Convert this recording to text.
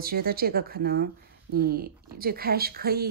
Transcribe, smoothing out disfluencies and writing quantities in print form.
我觉得这个可能你最开始可以。